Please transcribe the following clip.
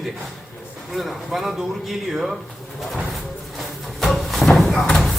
Buradan bana doğru geliyor.